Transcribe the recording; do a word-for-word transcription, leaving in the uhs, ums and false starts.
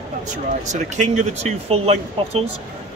That's right. So the king of the two full-length bottles.